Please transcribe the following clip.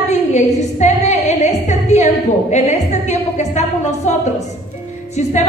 Biblia y si usted ve en este tiempo que estamos nosotros, si usted